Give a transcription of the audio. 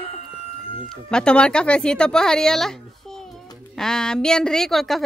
¿Va a tomar cafecito, pues, Ariela? Ah, bien rico el café.